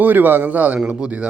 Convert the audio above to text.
ഭൂരിഭാഗം സാധനങ്ങളും പുതിയതാണ്.